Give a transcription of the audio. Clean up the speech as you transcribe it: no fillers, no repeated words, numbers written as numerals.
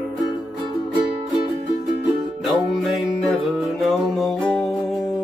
No, nay, never, no more.